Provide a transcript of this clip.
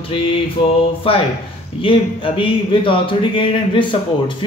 3 4 5। ये अभी with orthotic aid and with support.